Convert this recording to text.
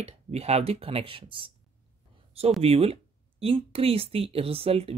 We have the connections. So we will increase the result.